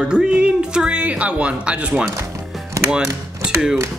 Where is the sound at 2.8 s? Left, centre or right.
Centre.